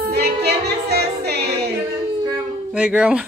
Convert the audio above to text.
¿De quién es ese? De grandma.